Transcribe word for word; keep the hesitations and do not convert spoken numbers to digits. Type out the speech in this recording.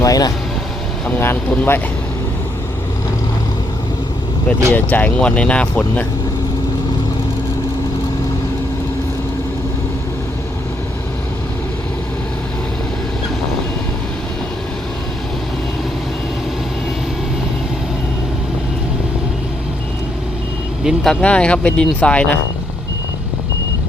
ไว้นะ ทำงานตุนไว้ เพื่อที่จะจ่ายงวดในหน้าฝนนะ ดินตักง่ายครับเป็นดินทรายนะ